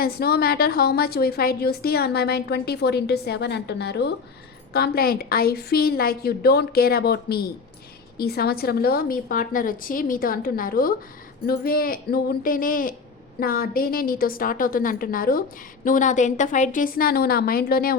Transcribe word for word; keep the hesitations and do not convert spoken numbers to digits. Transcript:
No matter how much we fight, you stay on my mind twenty four into seven అంటున్నారు. Complaint, I feel like you don't care about me. ఈ సంవత్సరంలో మీ partner వచ్చి మీతో అంటున్నారు, నువ్వే నువ్వు ఉంటేనే నా డేనే నీతో స్టార్ట్ అవుతుంది అంటున్నారు. నువ్వు నాతో ఎంత ఫైట్ చేసినా నువ్వు నా మైండ్లోనే.